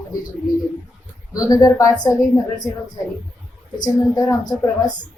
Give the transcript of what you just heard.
जोडली गेली. 2005 साली नगरसेवक झाली. त्याच्यानंतर आमचा प्रवास.